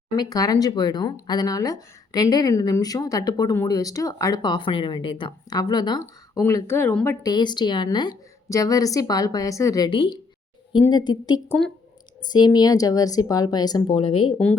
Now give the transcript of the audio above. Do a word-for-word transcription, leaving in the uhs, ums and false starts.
எல்லாமே கரைஞ்சி போயிடும். அதனால் ரெண்டே ரெண்டு நிமிஷம் தட்டு போட்டு மூடி வச்சுட்டு அடுப்பை ஆஃப் பண்ணிட வேண்டியது தான். அவ்வளோதான், உங்களுக்கு ரொம்ப டேஸ்டியான ஜவ்வரிசி பால் பாயாசம் ரெடி. இந்த தித்திக்கும் சேமியா ஜவ்வரிசி பால் பாயாசம் போலவே உங்கள்.